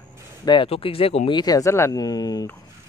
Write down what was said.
Đây là thuốc kích rễ của Mỹ thì là rất là.